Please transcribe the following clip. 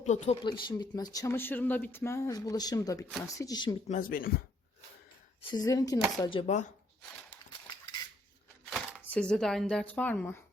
Topla topla işim bitmez. Çamaşırım da bitmez, bulaşığım da bitmez. Hiç işim bitmez benim. Sizlerinki nasıl acaba? Sizde de aynı dert var mı?